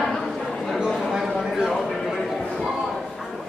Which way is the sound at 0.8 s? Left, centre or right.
Centre.